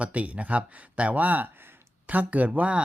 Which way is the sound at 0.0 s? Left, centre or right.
Right.